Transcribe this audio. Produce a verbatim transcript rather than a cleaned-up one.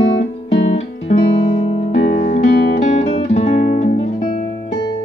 (no speech)